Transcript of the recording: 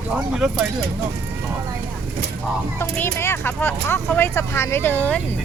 มีรถไฟด้วยข้างนอก ตรงนี้ไหมอะคะเพราะอ๋อเขาไว้สะพานไว้เดิน